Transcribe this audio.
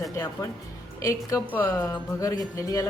आपण 1 कप भगर घेतलेली, याला.